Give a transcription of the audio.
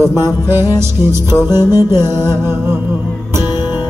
Of my past keeps pulling me down.